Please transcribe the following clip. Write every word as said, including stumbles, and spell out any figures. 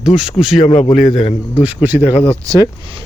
দুষ্কুশি আমরা বলি, দেখেন দুষ্কুশি দেখা যাচ্ছে।